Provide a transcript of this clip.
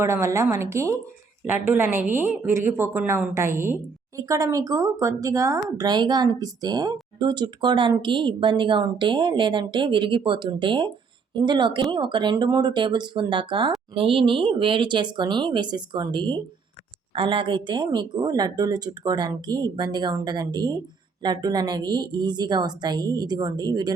వల్ల మనకి లడ్డూలు అనేవి విరిగిపోకుండా ఉంటాయి. ఇక్కడ మీకు కొద్దిగా డ్రైగా అనిపిస్తే, లడ్డు చుట్టుకోవడానికి ఇబ్బందిగా ఉంటే, లేదంటే విరిగిపోతుంటే ఇందులోకి ఒక 2-3 టేబుల్ స్పూన్ దాకా నెయ్యిని వేడి చేసుకొని వేసేసుకోండి. అలాగైతే మీకు లడ్డూలు చుట్టుకోవడానికి ఇబ్బందిగా ఉండదండి. లడ్డూలు అనేవి ఈజీగా వస్తాయి. ఇదిగోండి వీడియో.